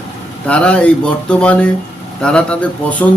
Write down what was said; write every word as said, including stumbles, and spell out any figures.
তারা এই বর্তমানে তারা তাদের পছন্দ।